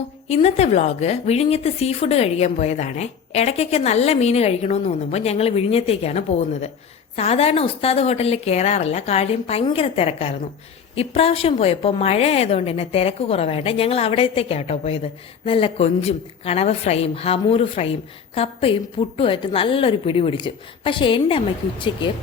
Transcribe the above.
ഇന്നത്തെ വ്ളോഗ് വിഴിഞ്ഞത്ത് sea food കഴിക്കാൻ പോയതാണേ. ഇടയ്ക്കൊക്കെ നല്ല മീൻ കഴിക്കണമെന്ന് തോന്നുമ്പോൾ ഞങ്ങൾ വിഴിഞ്ഞത്തേക്കാണ് പോകുന്നത്. സാധാരണ ഉസ്താദ് ഹോട്ടലിൽ കയറാറില്ല, കാര്യം ഭയങ്കര തിരക്കായിരുന്നു. ഇപ്രാവശ്യം പോയപ്പോൾ മഴ ആയതുകൊണ്ട് തന്നെ തിരക്ക് കുറവായിട്ട് ഞങ്ങൾ അവിടത്തേക്കാട്ടോ പോയത്. നല്ല കൊഞ്ചും കണവ ഫ്രൈയും ഹമൂറ് ഫ്രൈയും കപ്പയും പുട്ടുമായിട്ട് നല്ലൊരു പിടി പിടിച്ചു. പക്ഷെ എന്റെ അമ്മയ്ക്ക് ഉച്ചയ്ക്ക്